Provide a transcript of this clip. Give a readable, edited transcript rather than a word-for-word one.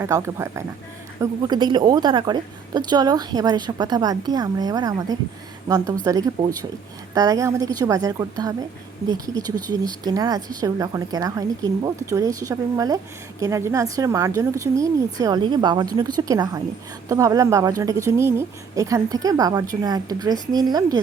আর কাউকে ভয় পায় না। ওই কুকুরকে দেখলে ও তাড়া করে। তো চলো এবার এসব কথা বাদ দিয়ে আমরা এবার আমাদের গন্তব্যস্থলে গিয়ে পৌঁছোই। তার আগে আমাদের কিছু বাজার করতে হবে, দেখি কিছু কিছু জিনিস কেনার আছে, সেগুলো এখনও কেনা হয়নি, কিনবো। তো চলে এসেছি শপিং মলে কেনার জন্য। আজকে মার জন্য কিছু নিয়ে নিয়েছে অলরেডি, বাবার জন্য কিছু কেনা হয়নি। তো ভাবলাম বাবার জন্য কিছু নিয়ে নিই। এখান থেকে বাবার জন্য একটা ড্রেস নিয়ে নিলাম।